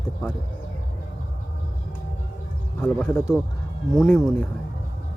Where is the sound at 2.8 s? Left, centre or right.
Centre.